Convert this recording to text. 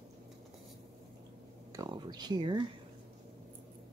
Go over here.